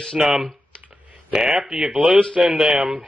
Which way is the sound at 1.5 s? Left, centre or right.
Centre.